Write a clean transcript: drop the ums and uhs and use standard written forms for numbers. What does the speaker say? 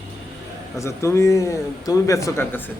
আচ্ছা, তুমি তুমি বেচছো কার কাছে?